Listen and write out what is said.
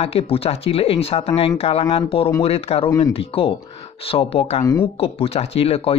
Bocah cilik ing satengahing kalangan para murid karo ngendika, "Sapa kang ngukup bocah cilik kaya